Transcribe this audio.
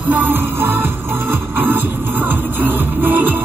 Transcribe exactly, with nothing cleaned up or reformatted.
말해봐. I'm genie for your dream. 내게.